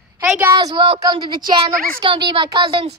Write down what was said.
Hey guys, welcome to the channel. This is gonna be my cousins.